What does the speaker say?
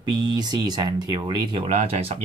BC 成條呢條啦，就係11。